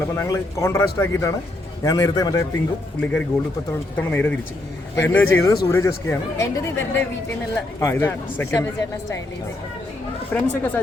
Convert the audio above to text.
അപ്പോൾ ഞങ്ങൾ കോൺട്രാസ്റ്റ് ആക്കിയിട്ടാണ് ഞാൻ നേരത്തെ മറ്റേ പിങ്കും പുള്ളിക്കാരി ഗോൾഡും, ഇപ്പോൾ ഇത്തവണ നേരെ തിരിച്ച്. അപ്പോൾ എന്റെ ചെയ്തത് സൂരജ് SK ആണ്. എന്റേത് ഇവരുടെ വീട്ടിൽ നിന്നുള്ള ഇത് second. ശബരിചേട്ടനെ സ്റ്റൈൽ ചെയ്തേക്കുന്നത്. ഫ്രണ്ട്സൊക്കെ.